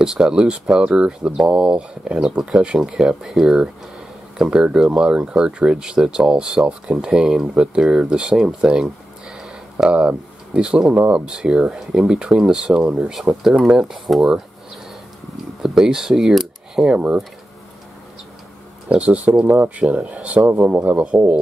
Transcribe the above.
It's got loose powder, the ball, and a percussion cap here compared to a modern cartridge that's all self-contained, but they're the same thing. These little knobs here in between the cylinders, what they're meant for, the base of your hammer has this little notch in it. Some of them will have a hole.